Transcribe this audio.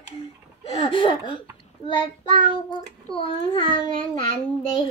왜 빵꾸뽕 하면 안 돼요?